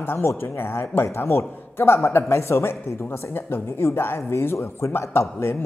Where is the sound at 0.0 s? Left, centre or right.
Left.